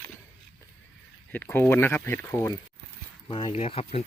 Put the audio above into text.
เห็ดโคนนะครับ เห็ดโคน มาอีกแล้วครับเ